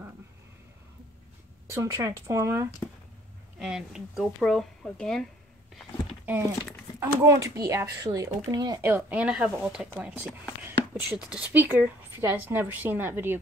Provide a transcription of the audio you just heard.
Some Transformer and GoPro again. And I'm going to be actually opening it. Oh, and I have Altec Lansing, which is the speaker. If you guys never seen that video,